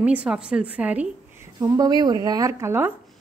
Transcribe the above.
Soft silk saree, ரொம்பவே ஒரு rare colour.